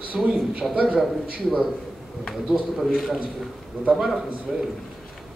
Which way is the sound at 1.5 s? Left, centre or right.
Centre.